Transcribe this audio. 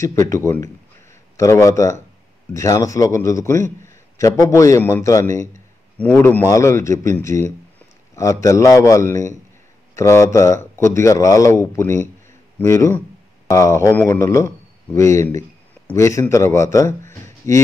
పెట్టుకోండి. తర్వాత ధ్యాన శ్లోకం చదువుకుని చెప్పబోయే మంత్రాన్ని 3 మాలలు జపించి ఆ తెల్లావాల్ని తర్వాత కొద్దిగా రాళ్ళ ఉప్పుని మీరు ఆ హోమగుండంలో వేయండి. వేసిన తర్వాత ఈ